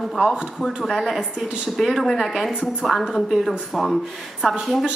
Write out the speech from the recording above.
Braucht kulturelle, ästhetische Bildung in Ergänzung zu anderen Bildungsformen. Das habe ich hingeschrieben.